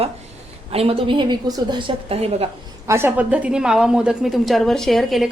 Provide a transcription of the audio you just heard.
आणि मग तुम्ही हे विकू सुद्धा शकता. हे बघा, अशा पद्धतीने मावा मोदक मी तुमच्याबरोबर शेअर केले.